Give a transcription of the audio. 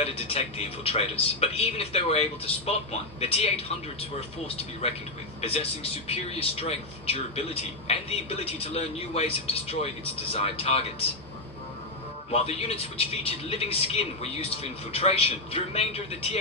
Better detect the infiltrators. But even if they were able to spot one, the T-800s were a force to be reckoned with, possessing superior strength, durability, and the ability to learn new ways of destroying its desired targets. While the units which featured living skin were used for infiltration, the remainder of the